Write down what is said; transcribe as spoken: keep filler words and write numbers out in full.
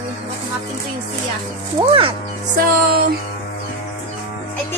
What happened to you, Sia? What? So, I think.